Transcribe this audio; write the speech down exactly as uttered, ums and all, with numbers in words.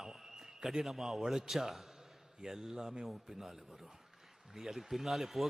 கடினமாக உழைச்சா எல்லாமே உன் பின்னாலே வரும். நீ அதுக்கு பின்னாலே போக.